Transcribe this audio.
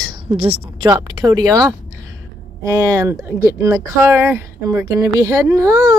Just dropped Cody off and get in the car, and we're going to be heading home.